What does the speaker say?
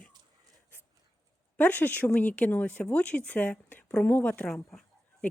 Перше, що мені кинулося в очі, це промова Трампа.